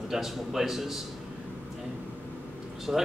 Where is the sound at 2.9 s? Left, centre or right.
Centre.